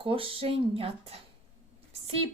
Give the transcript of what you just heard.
Кошенят. Всі.